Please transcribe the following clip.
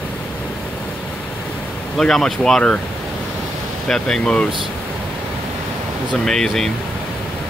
Look how much water that thing moves. It's amazing.